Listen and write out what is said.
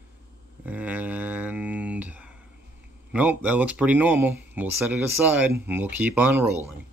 And nope, that looks pretty normal. We'll set it aside and we'll keep on rolling.